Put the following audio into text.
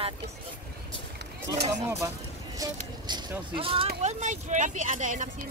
Gratis. Klub kamu apa? Chelsea. Where's my drink? Tapi ada enak sih.